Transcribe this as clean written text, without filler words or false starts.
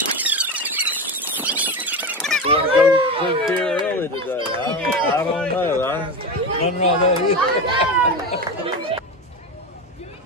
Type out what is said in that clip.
Want to go drink beer early today? I don't know. Nothing wrong with that either.